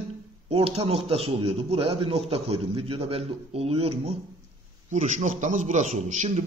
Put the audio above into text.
Orta noktası oluyordu. Buraya bir nokta koydum. Videoda belli oluyor mu? Vuruş noktamız burası olur. Şimdi